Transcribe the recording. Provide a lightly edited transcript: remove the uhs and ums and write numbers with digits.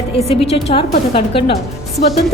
एसीबीच्या चार पथकांकडनं स्वतंत्र.